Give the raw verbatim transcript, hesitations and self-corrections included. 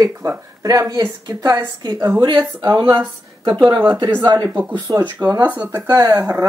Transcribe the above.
Тыква. Прям есть китайский огурец, а у нас, которого отрезали по кусочку, у нас вот такая.